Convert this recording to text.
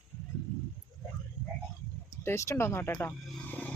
Taste ഉണ്ടോ നോട്ടെ കേട്ടോ.